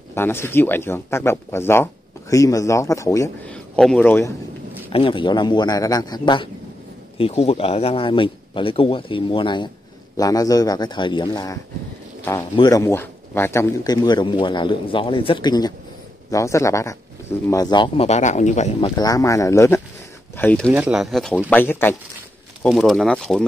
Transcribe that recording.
Là nó sẽ chịu ảnh hưởng tác động của gió. Khi mà gió nó thổi á, hôm vừa rồi á, anh em phải hiểu là mùa này nó đang tháng 3, thì khu vực ở Gia Lai mình và Pleiku á, thì mùa này á, là nó rơi vào cái thời điểm là mưa đầu mùa, và trong những cây mưa đầu mùa là lượng gió lên rất kinh nha, gió rất là bá đạo. Mà gió mà bá đạo như vậy mà cái lá mai là lớn á, thì thứ nhất là nó thổi bay hết cành. Hôm vừa rồi là nó thổi.